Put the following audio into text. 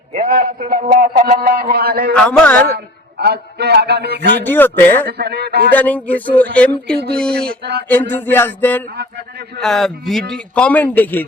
আমার ভিডিওতে ইদানিং কিছু এমটিবি এনথুজিয়াস্টদের কমেন্ট দেখি।